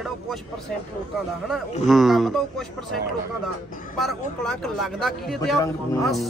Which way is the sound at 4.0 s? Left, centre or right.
Centre.